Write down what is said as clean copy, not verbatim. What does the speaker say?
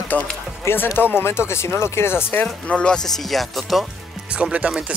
Piensa en todo momento que si no lo quieres hacer, no lo haces y ya, Toto. Es completamente